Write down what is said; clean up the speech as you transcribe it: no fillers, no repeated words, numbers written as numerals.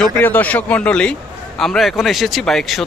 সুপ্রিয় দর্শক মণ্ডলী, আমরা এখন এসেছি বাইক শো।